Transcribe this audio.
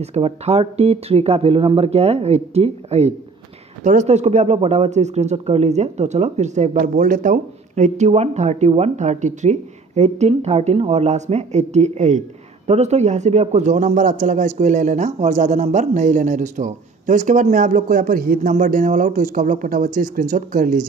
इसके बाद 33 का वैल्यू नंबर क्या है 88। तो दोस्तों इसको भी आप लोग फटाफट से स्क्रीनशॉट कर लीजिए। तो चलो फिर से एक बार बोल देता हूँ, 81, 31, 33, 18, 13 और लास्ट में 88। तो दोस्तों यहाँ से भी आपको जो नंबर अच्छा लगा इसको ले लेना और ज़्यादा नंबर नहीं लेना है दोस्तों। तो इसके बाद मैं आप लोग को यहाँ पर हिट नंबर देने वाला हूँ, तो इसको आप लोग फटाफट से स्क्रीनशॉट कर लीजिए।